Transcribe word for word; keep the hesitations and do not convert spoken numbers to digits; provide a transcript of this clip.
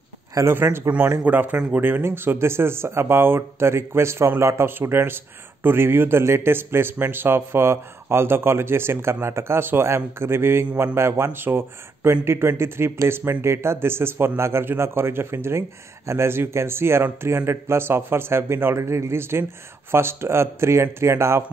Hello friends, good morning, good afternoon, good evening. So this is about the request from a lot of students to review the latest placements of uh, all the colleges in Karnataka. So I am reviewing one by one. So twenty twenty-three placement data. This is for Nagarjuna College of Engineering, and as you can see, around three hundred plus offers have been already released in first uh, three and three and a half.